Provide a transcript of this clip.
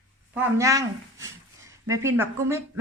พร้อมยัง แม่พินแบบกูไม่